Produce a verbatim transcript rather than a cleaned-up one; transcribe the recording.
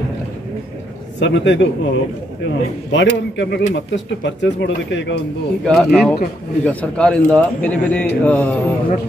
Sir, ಮತ್ತೆ ಇದು body worn ಕ್ಯಾಮ್ರಾಗಳು ಮತ್ತಷ್ಟು ಪರ್ಚೇಸ್ ಮಾಡೋದಕ್ಕೆ ಈಗ ಒಂದು ಈಗ ನಾವು ಈಗ ಸರ್ಕಾರದಿಂದ ಬೇರೆ ಬೇರೆ.